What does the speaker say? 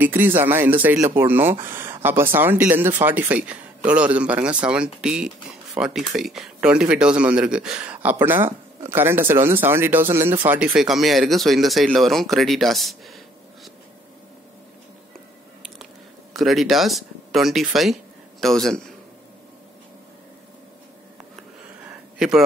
Degrees ஆனால் இந்த சைடில் போடணும். அப்போ 70லேருந்து 45 எவ்வளோ வருதுன்னு பாருங்கள். 70 45 25,000 வந்திருக்கு. அப்போனா கரண்ட் அசெட் வந்து 70,000லேருந்து 45 கம்மியாக இருக்குது. ஸோ இந்த சைடில் வரும் கிரெடிட்டாஸ் 25,000. இப்போ.